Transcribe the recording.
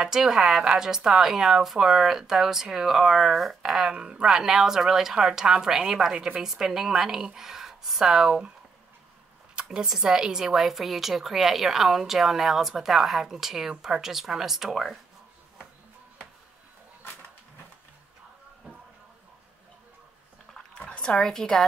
I do have. I just thought, you know, for those who are, right now is a really hard time for anybody to be spending money. So this is an easy way for you to create your own gel nails without having to purchase from a store. Sorry if you guys